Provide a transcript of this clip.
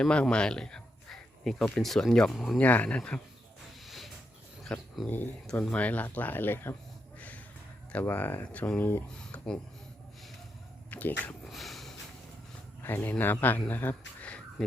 มากมายเลยครับ นี่ก็เป็นสวนหย่อมของหญ้านะครับ ครับมีต้นไม้หลากหลายเลยครับ แต่ว่าช่วงนี้คง โอเคครับ ภายในหน้าบ้านนะครับ